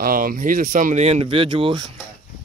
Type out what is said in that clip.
These are some of the individuals.